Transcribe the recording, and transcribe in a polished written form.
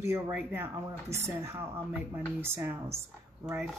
Right now, I want to present how I make my new sounds right.